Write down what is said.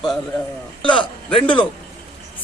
2లో.